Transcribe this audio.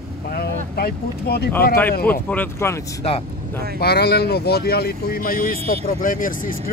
Pa taj put vodi paralelno. A taj put pored klanice? Da. Paralelno vodi, ali tu imaju isto problem jer se isključuju.